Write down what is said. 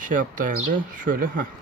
Şey yaptı herhalde. Şöyle. Heh.